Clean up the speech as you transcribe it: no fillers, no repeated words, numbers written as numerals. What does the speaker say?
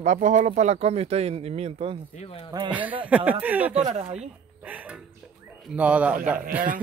Va pues solo para la combi usted y mí entonces. Sí, vaya. Vaya, viendo, agarraste $2 ahí. No, da.